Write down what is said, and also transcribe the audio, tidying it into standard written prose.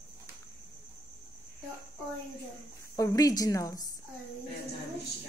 The orange. Originals. Originals.